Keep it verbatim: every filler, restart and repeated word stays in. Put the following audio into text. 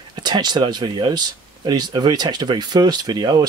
Attached to those videos, at least attached to the very first video,